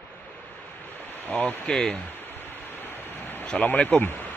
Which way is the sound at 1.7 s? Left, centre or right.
Centre.